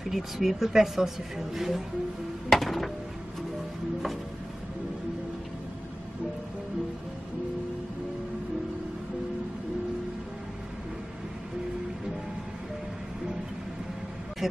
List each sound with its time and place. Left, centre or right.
0.0 s a woman's voice: centre
2.5 s a sound: centre
14.4 s vehicle: centre